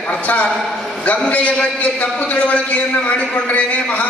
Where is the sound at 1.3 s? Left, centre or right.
Left.